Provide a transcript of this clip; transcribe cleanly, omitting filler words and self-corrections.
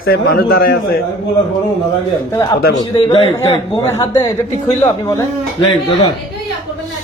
মানুষ দাঁড়ায় আছে। তাহলে আপনি যদি এইভাবে বোমে হাত দেন, এটা ঠিক হইলো? আপনি বলেন। যাই দাদা।